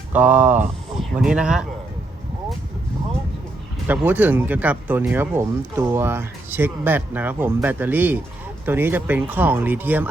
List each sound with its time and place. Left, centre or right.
0.1 s speech: centre
3.8 s speech: centre